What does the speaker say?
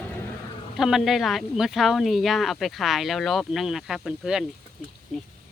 ถ้ามันได้หลายเมื่อเช้านี้ย่าเอาไปขายแล้วรอบนึงนะคะเพื่อนๆนี่นี่นี่